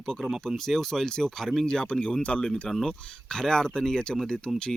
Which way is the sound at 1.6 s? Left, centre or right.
Left.